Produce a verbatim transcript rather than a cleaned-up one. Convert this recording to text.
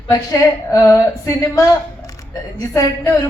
പക്ഷേ സിനിമ ജിസേട്ടന്റെ ഒരു.